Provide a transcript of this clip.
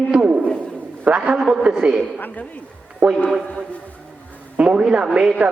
কিন্তু রাখাল বলতেছে, ওই মহিলা মেয়েটা।